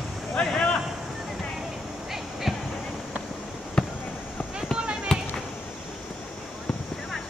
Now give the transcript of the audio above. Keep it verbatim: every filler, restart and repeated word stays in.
哎，嚟啦！